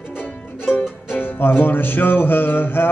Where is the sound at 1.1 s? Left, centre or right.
Left.